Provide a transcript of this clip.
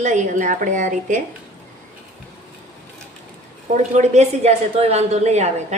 લઈ અને આપણે આ રીતે થોડી થોડી બેસી જશે તોય વાંધો નહીં આવે.